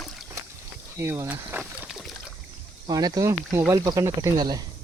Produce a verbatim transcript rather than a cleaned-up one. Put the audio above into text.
हे बघा, पाण्यातून मोबाईल पकडणं कठीण झालं आहे.